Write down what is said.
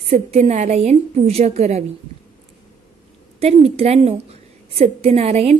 सत्यनारायण पूजा करावी. तर मित्रांनो, सत्यनारायण.